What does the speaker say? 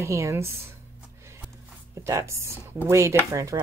Hands. But that's way different, right?